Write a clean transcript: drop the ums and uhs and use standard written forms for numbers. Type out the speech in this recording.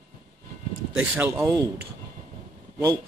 They felt old. Well,